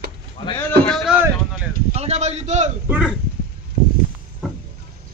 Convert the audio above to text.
తలకాయ పగిలిద్దు.